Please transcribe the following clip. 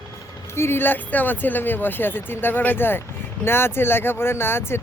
কি রিল্যাক্সে আমার ছেলে মেয়ে বসে আছে, চিন্তা করা যায় না আছে লেখাপড়া, না আছে।